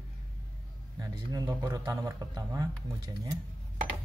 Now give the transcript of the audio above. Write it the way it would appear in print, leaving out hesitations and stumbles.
Nah, di sini untuk urutan nomor pertama pengujiannya.